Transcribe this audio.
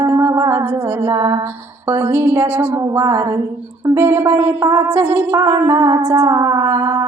वाजला. पहिल्या सोमवारी बेलबाई पाचही पानाचा.